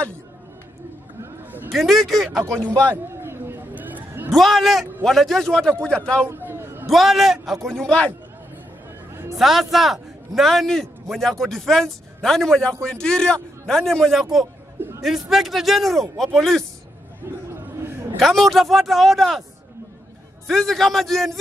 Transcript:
Kindiki ako nyumbani. Duale, wanajeshi watakuja town. Duale ako nyumbani. Sasa nani mwenye ako defense? Nani mwenye ako interior? Nani mwenye ako inspector general wa polisi? Kama utafuata orders, sisi kama Gen Z.